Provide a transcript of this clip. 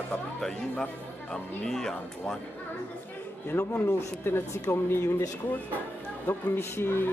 Tapitahina amin'ny androany. Ianao moa no solontenantsika ao amin'ny UNESCO, donc misy.